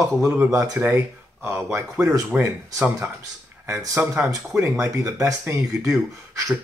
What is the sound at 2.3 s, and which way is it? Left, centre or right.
Speech, centre.